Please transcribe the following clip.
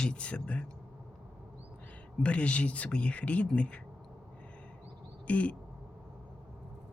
Бережіть себе, бережіть своїх рідних і.